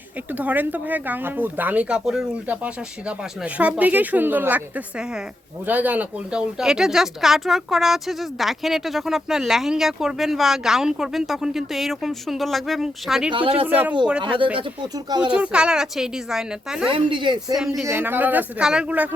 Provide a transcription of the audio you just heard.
একটু ধরেন তো ভাইয়া গাউনের। আপু, দামি কাপড়ের উল্টা পাশ আর সিধা পাশ নাই, সব দিকেই সুন্দর লাগতেছে, হ্যাঁ। বোঝাই যায় না কোনটা উল্টা। এটা জাস্ট কাট ওয়ার্ক করা আছে। জাস্ট দেখেন, এটা যখন আপনার লেহেঙ্গা করবেন বা গাউন করবেন তখন কিন্তু এইরকম সুন্দর লাগবে এবং শাড়ির কুচিগুলো এরকম করে থাকবে। আমাদের কাছে প্রচুর কালার। প্রচুর কালার আছে এই ডিজাইনের, তাই না? Same design, same design. আমরা জাস্ট কালারগুলো এখন।